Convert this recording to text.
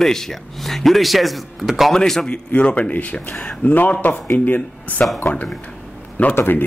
Eurasia. Eurasia is the combination of Europe and Asia. North of Indian subcontinent. North of India.